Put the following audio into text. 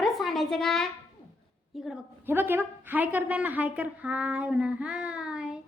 परत सांडायचं काय? इकडं बघ, हे बघ, हे बघ, हाय कर त्यांना, हाय कर, हाय म्हणा, हाय.